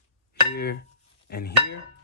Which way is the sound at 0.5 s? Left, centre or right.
Left.